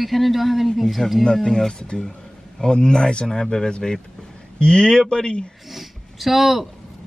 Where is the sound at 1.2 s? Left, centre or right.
Centre.